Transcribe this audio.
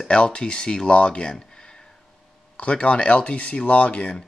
LTC Login. Click on LTC Login.